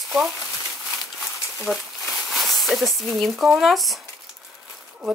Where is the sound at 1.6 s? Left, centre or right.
Centre.